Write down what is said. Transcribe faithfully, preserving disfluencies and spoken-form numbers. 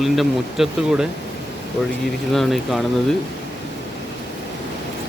സ്കൂളിന്റെ മുറ്റത്ത് കൂടെ ഒഴുകിയിരിക്കുന്നതാണ് ഈ കാണുന്നത്.